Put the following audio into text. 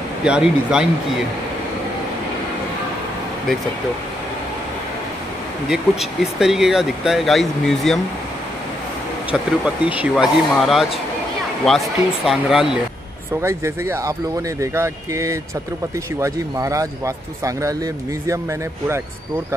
प्यारी डिज़ाइन की है, देख सकते हो। ये कुछ इस तरीके का दिखता है गाइस म्यूज़ियम छत्रपति शिवाजी महाराज वास्तु संग्रहालय। सो गाइस जैसे कि आप लोगों ने देखा कि छत्रपति शिवाजी महाराज वास्तु संग्रहालय म्यूज़ियम मैंने पूरा एक्सप्लोर कर।